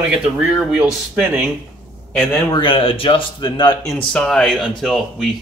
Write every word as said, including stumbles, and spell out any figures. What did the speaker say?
Gonna get the rear wheel spinning, and then we're gonna adjust the nut inside until we